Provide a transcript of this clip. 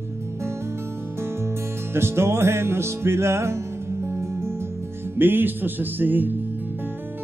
Der står han og spiller mest for sig selv.